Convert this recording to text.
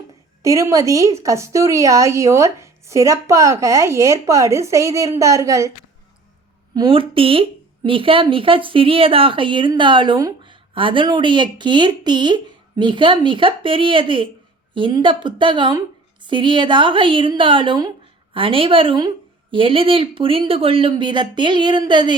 திருமதி கஸ்தூரி ஆகியோர் சிறப்பாக ஏற்பாடு செய்திருந்தார்கள். மூர்த்தி மிக மிக சிறியதாக இருந்தாலும் அதனுடைய கீர்த்தி மிக மிக பெரியது. இந்த புத்தகம் சிறியதாக இருந்தாலும் அனைவரும் எளிதில் புரிந்து கொள்ளும் விதத்தில் இருந்தது.